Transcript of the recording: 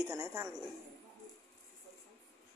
Né, Thalia?